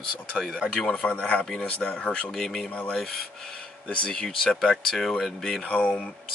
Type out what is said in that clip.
I'll tell you that. I do want to find that happiness that Hershell gave me in my life. This is a huge setback too, and being home.